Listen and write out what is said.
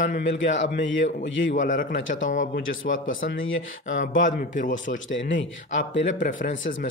में मिल गया, अब मैं ये यही वाला रखना चाहता हूँ, अब मुझे स्वात पसंद नहीं है, बाद में फिर वो सोचते हैं। नहीं, आप पहले प्रेफरेंसेस में।